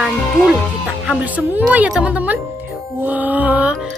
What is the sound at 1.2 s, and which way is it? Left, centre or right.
Speech, right.